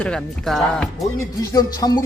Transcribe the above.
들어갑니까? 고인이 드시던 찬물이.